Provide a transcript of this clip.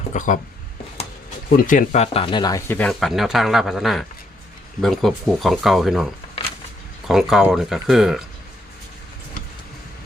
ก็ขอบคุณเซียนปลาตาดหลายๆที่แบ่งปันแนวทางลาวพัฒนา เบิ่งควบคู่ของเก่าพี่น้อง ของเก่านี่ก็คือ